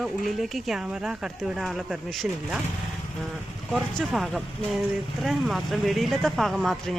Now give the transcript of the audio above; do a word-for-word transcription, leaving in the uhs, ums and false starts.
ഉള്ളിലേക്ക് camera കടത്തിവിടാനുള്ള permission ഇല്ല. കുറച്ച് ഭാഗം, ഇത്രയും മാത്രം, വെളിയിലത്തെ ഭാഗം മാത്രമേ.